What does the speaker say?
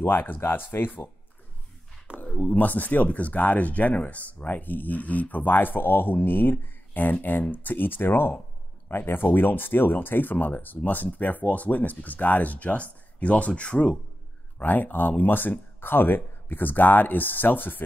Why? Because God's faithful. We mustn't steal because God is generous, right? He provides for all who need and to each their own, right? Therefore, we don't steal. We don't take from others. We mustn't bear false witness because God is just. He's also true, right? We mustn't covet because God is self-sufficient.